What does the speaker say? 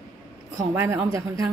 ของบ้านแม่อ้อมจะค่อนข้าง